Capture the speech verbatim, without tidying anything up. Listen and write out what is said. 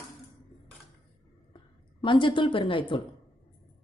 மஞ்சத்தூள், பெருங்காயத்தூள்.